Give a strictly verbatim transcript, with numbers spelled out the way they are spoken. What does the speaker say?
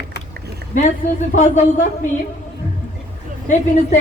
Ben sözü fazla uzatmayayım. Hepiniz.